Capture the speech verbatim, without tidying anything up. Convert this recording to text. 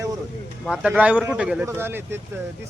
मग आता ड्रायव्हर कुठे गेले? झाले ते.